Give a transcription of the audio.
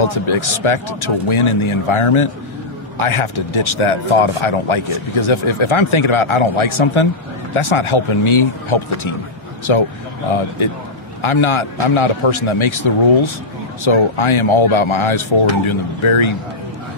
To expect to win in the environment, I have to ditch that thought of I don't like it, because if I'm thinking about I don't like something, that's not helping me help the team. So I'm not a person that makes the rules. So I am all about my eyes forward and doing the very